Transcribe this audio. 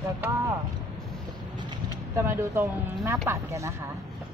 แล้วก็ จะมาดูตรงหน้าปัดกันนะคะ